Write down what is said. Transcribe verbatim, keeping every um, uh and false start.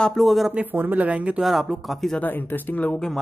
आप लोग अगर अपने फोन में लगाएंगे तो यार आप लोग काफी ज्यादा इंटरेस्टिंग लगोगे।